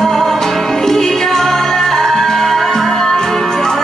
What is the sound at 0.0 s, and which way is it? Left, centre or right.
Music, centre.